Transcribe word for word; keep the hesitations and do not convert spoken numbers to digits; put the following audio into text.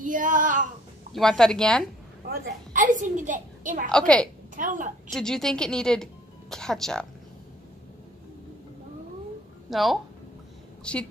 Yeah. You want that again? I want that every single day in my Okay. hotel lunch. Did you think it needed ketchup? No. No? She